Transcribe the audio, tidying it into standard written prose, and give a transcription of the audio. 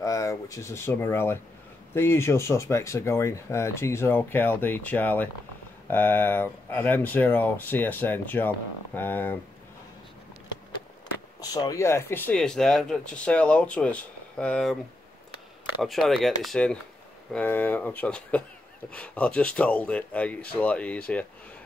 which is a summer rally. The usual suspects are going, G0KLD Charlie and M0 CSN John. So yeah, if you see us there, just say hello to us. I'm trying to get this in. I'm trying to I'll just hold it. It's a lot easier.